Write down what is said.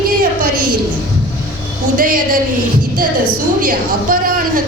ಪರಿಯಿಲ್ಲ. ಉದಯದಲ್ಲಿ ಹಿತದ ಸೂರ್ಯ ಅಪರಾಹ್ನ.